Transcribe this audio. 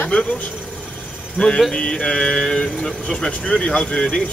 Meubels. En die, zoals mijn stuur, die houten dingetjes.